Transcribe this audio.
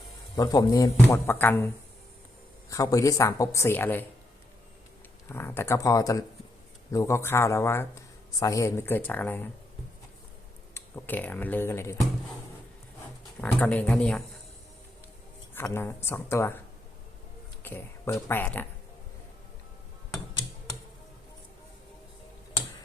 รถผมนี่หมดประกัน เข้าปีที่3ปุ๊บเสียเลย แต่ก็พอจะ รู้คร่าวๆแล้วว่าสาเหตุมันเกิดจากอะไรนะ โอเคมันลื้อกันเลยดีกว่า ก่อนอื่นก็เนี่ย ขันนะ2ตัว โอเคเบอร์8นะ